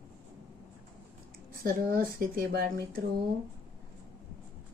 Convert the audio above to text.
સરસ રીતે બાળમિત્રો.